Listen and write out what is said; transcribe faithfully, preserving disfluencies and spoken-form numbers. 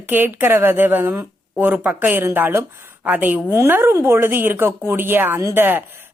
கேட்கிறது ஒரு பக்கம் இருந்தாலும் அதை உணரும் பொழுது இருக்கக்கூடிய அந்த.